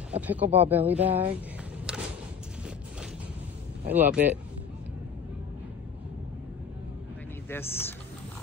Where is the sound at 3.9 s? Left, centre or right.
Centre.